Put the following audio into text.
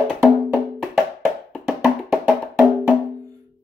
(no speech)